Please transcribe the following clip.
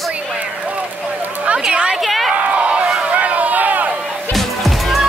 Everywhere. Did you like it?